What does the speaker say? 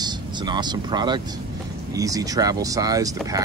It's an awesome product, easy travel size to pack.